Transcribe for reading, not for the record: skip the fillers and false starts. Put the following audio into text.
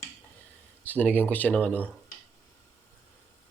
So nilagyan ko siya ng ano,